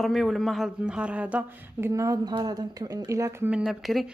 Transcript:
نرميو الماء هاد النهار هذا، قلنا هاد النهار هذا الا كملنا بكري.